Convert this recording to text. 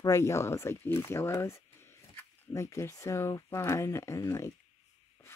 Bright yellows, like these yellows. Like they're so fun and like